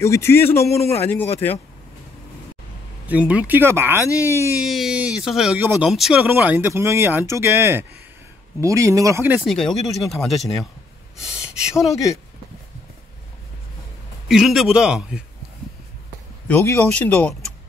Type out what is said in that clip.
여기 뒤에서 넘어오는 건 아닌 것 같아요. 지금 물기가 많이 있어서 여기가 막 넘치거나 그런 건 아닌데 분명히 안쪽에 물이 있는 걸 확인했으니까 여기도 지금 다 만져지네요. 희한하게 이런 데보다 여기가 훨씬 더.